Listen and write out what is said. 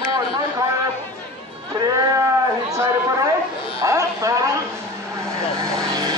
Aremark har jo tre heatseire på rad. Ja, det har han.